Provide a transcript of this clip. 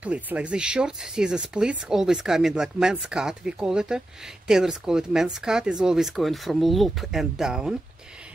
Splits, like these shirts, see the splits always coming like men's cut, we call it. Tailors call it men's cut, is always going from loop and down.